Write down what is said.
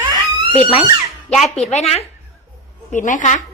ปิดไหม ยายปิดไว้นะ ปิดไหมคะ